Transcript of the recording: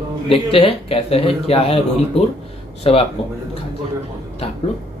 देखते हैं कैसे है क्या है, रूम टूर सब आपको दिखाते हैं। तो आप लोग।